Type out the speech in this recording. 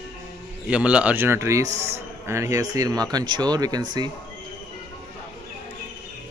Yamala Arjuna trees, and here see Makhan Chor we can see.